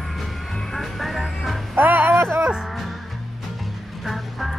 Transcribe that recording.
Ah, awas, awas.